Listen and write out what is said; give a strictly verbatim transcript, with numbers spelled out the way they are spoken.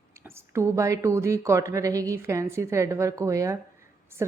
To by to the cotton رہے گی، fancy thread work ہویا۔